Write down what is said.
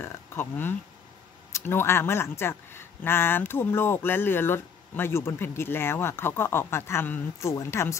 ของ โนอาห์เมื่อหลังจากน้ำท่วมโลกและเรือรถมาอยู่บนแผ่นดินแล้วอ่ะเขาก็ออกมาทำสวนทำ